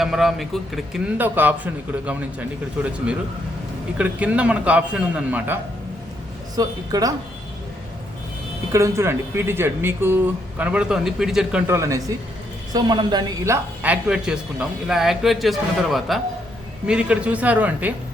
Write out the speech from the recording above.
Camera మీకు ఇక్కడ కింద ఒక ఆప్షన్ ఇక్కడ గమనించండి. ఇక్కడ చూడొచ్చు మీరు, ఇక్కడ కింద మనకు ఆప్షన్ ఉందన్నమాట. సో ఇక్కడ ఉంది చూడండి, పీటీజెడ్ మీకు కనబడుతోంది, పీటీజెడ్ కంట్రోల్ అనేసి. సో మనం దాన్ని ఇలా యాక్టివేట్ చేసుకుంటాం. ఇలా యాక్టివేట్ చేసుకున్న తర్వాత మీరు ఇక్కడ చూసారు అంటే